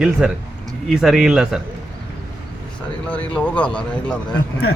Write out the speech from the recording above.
ಇಲ್ಲ ಸರ್, ಈ ಸಾರಿ ಇಲ್ಲ ಸರ್. ಸರಿ, ಇಲ್ಲ ಇಲ್ಲ, ಹೋಗೋಲ್ಲ ಇಲ್ಲಾಂದ್ರೆ.